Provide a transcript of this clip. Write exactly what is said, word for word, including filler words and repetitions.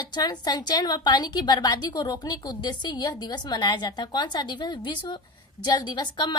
संचयन व पानी की बर्बादी को रोकने के उद्देश्य से यह दिवस मनाया जाता है। कौन सा दिवस? विश्व जल दिवस। कब?